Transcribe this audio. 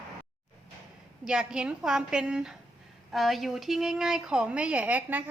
อยากเห็นความเป็น อยู่ที่ง่าย ๆ ของแม่ใหญ่แอ๊กนะคะ